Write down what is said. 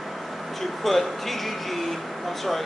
To put TGG, I'm sorry,